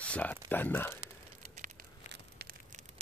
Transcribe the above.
Saatana.